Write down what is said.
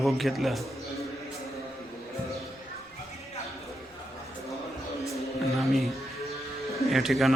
भोग घेतला आणि आम्ही या ठिकाणा.